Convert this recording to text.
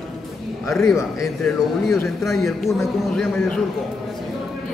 Arriba, entre el lobulillo central y el culmen, ¿cómo se llama ese surco?